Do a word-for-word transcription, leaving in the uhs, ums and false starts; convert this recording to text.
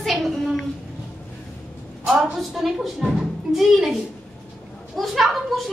और कुछ तो नहीं पूछना ना? जी नहीं। पूछना हो तो पूछ।